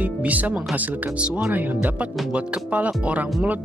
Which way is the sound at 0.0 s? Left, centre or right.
Right.